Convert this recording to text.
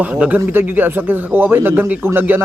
Daghan bitag gyud sa kuwa bay, daghan kay kog nagyan.